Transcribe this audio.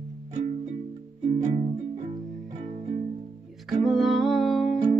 You've come a long